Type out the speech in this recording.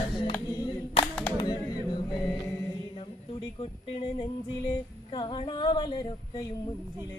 ഈണം തുടി കൊട്ടിണ് നെഞ്ചില് കാണാമലരൊക്കെയും മുഞ്ചില്.